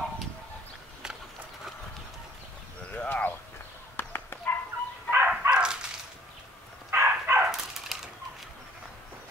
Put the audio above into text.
Bravo.